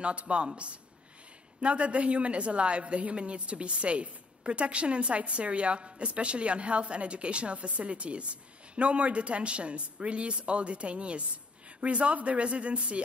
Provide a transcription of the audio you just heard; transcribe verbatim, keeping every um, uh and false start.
Not bombs. Now that the human is alive, the human needs to be safe. Protection inside Syria, especially on health and educational facilities. No more detentions. Release all detainees. Resolve the residency.